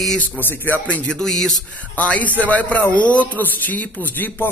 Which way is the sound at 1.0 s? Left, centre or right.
Centre.